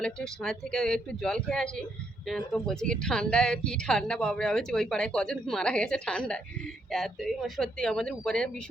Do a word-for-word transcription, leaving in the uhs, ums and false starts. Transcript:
একটু সাঁড় থেকে একটু জল খেয়ে আসি। তো বলছে কি ঠান্ডায় কি ঠান্ডা বাবরে, আমি বলছি ওই পাড়ায় কজন মারা গেছে ঠান্ডায়। এতই সত্যি আমাদের উপরে ভীষণ।